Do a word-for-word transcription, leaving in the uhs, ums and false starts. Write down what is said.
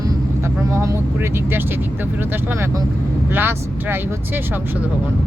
তারপর মোহাম্মদপুরের দিক দিয়ে আসছি, এদিক দিয়ে ফেরত আসলাম। এখন লাস্ট ট্রাই হচ্ছে সংসদ ভবন।